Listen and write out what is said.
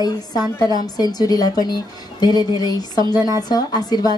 शान्तराम सेन्चुरीलाई पनि धेरै धेरै सम्झना छ, आशीर्वाद।